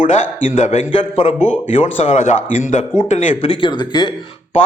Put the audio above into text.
கூட இந்த வெங்கட் பிரபு, யுவன் சங்கர் ராஜா இந்த கூட்டணியை பிரிக்கிறதுக்கு.